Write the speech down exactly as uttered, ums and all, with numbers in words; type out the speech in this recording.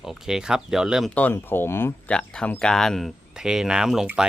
โอเคครับ เดี๋ยวเริ่มต้นผมจะทำการเทน้ำลงไป